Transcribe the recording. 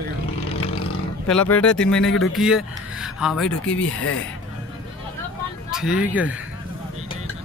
पहला पेट है, 3 महीने की ढुकी है। हाँ भाई ढुकी भी है, ठीक है।